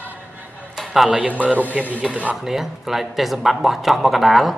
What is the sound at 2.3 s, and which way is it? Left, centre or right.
Speech, centre.